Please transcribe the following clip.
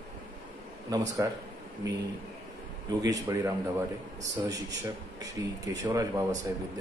नमस्कार, मी योगेश बळीराम ढबाले, सहशिक्षक, श्री केशवराज बाबासाहेब विद्या.